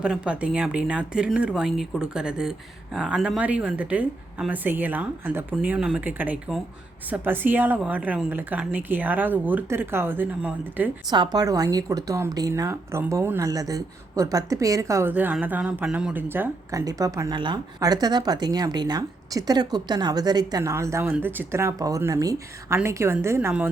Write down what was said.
அப்புறம் பார்த்திங்க அப்படின்னா திருநீர் வாங்கி கொடுக்கறது, அந்த மாதிரி வந்துட்டு நம்ம செய்யலாம். அந்த புண்ணியம் நமக்கு கிடைக்கும். ஸோ பசியால் வாடுறவங்களுக்கு அன்னைக்கு யாராவது ஒருத்தருக்காவது நம்ம வந்துட்டு சாப்பாடு வாங்கி கொடுத்தோம் அப்படின்னா ரொம்பவும் நல்லது. ஒரு 10 பேருக்காவது அன்னதானம் பண்ண முடிஞ்சால் கண்டிப்பாக பண்ணலாம். அடுத்ததாக பார்த்திங்க அப்படின்னா சித்திரகுப்தன் அவதரித்த நாள் தான் வந்து சித்ரா பௌர்ணமி. அன்னைக்கு வந்து நம்ம.